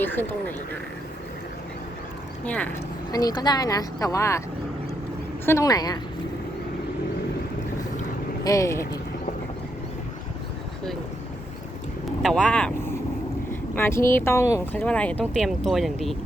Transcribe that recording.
ขึ้นตรงไหนอ่ะ เนี่ย อันนี้ก็ได้นะ แต่ว่า ขึ้นตรงไหนอ่ะ เอ้ ขึ้น แต่ว่า มาที่นี่ต้องเขาเรียกว่าอะไร ต้องเตรียมตัวอย่างดี